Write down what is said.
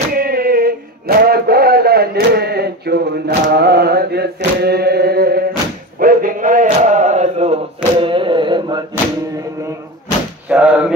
Na gwala ne chu na biase. Gwedi ngaya lo se matini.